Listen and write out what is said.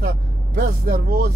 bez nervoze.